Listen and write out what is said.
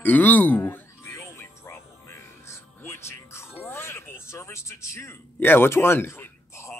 Ooh. The only problem is which incredible service to choose. Yeah, which one? Couldn't